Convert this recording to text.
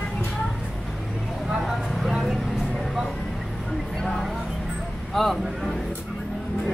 Oh.